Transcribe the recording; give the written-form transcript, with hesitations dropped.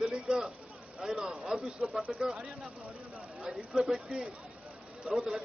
తెలియక ఆయన ఆఫీసులో పట్టక ఆయన ఇంట్లో పెట్టి తర్వాత.